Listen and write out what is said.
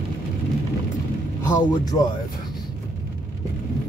Howard Drive.